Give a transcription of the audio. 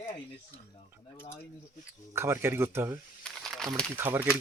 খাবার ক্যারি করতে হবে। আমরা কি খাবার ক্যারি?